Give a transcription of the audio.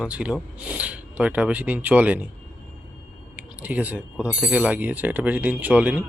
ছিল, তো এটা বেশি দিন চলেনি, ঠিক আছে। কোথা থেকে লাগিয়েছে, এটা বেশি দিন চলেনি।